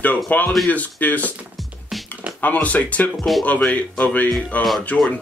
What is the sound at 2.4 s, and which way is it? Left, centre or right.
Speech, left.